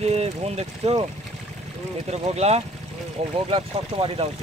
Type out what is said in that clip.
যে ঘুন দেখছো ভিতরে ভোগলা, ও ভোগলা শক্ত মাটি দাও।